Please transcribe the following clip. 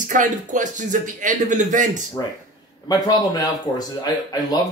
Kind of questions at the end of an event. Right. My problem now, of course, is I love